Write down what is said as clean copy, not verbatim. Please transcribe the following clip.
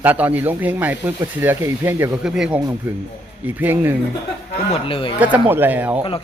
แต่ตอนนี้ลงเพลงใหม่ปุ๊บก็เหลือแค่อีกเพลงเดียวก็คือเพลงของหนองผึ่งอีกเพลงหนึ่ง ก็หมดเลย ก็จะหมดแล้ว ก็เรา